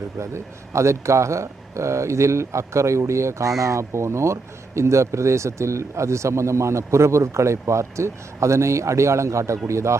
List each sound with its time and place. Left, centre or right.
0.2 s speech: right